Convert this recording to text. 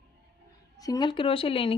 Single crochet लेने।